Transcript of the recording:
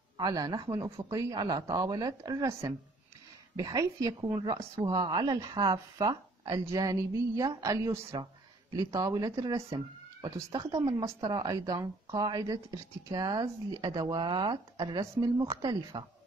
على نحو أفقي على طاولة الرسم، بحيث يكون رأسها على الحافة الجانبية اليسرى لطاولة الرسم. وتستخدم المسطرة أيضا قاعدة ارتكاز لأدوات الرسم المختلفة.